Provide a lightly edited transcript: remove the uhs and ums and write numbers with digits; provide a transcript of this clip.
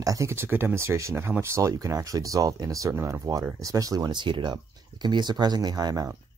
I think it's a good demonstration of how much salt you can actually dissolve in a certain amount of water, especially when it's heated up. It can be a surprisingly high amount.